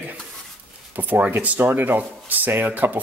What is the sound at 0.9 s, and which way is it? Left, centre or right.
Speech, right.